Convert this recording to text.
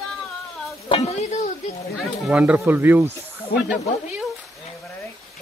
Wonderful views.